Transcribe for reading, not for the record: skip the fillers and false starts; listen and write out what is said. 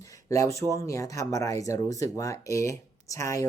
แล้วช่วงเนี้ยทำอะไรจะรู้สึกว่า เอ๊ะ ใช่